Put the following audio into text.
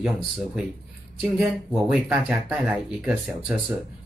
用石灰。今天我为大家带来一个小测试。